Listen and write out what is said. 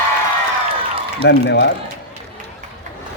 धन्यवाद.